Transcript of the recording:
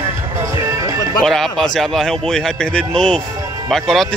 Bora, rapaziada, lá vem o boi, vai perder de novo. Bacorote.